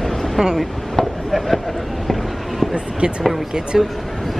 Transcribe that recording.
Let's get to where we get to.